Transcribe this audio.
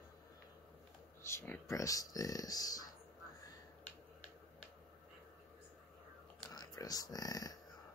So I press this. I press that.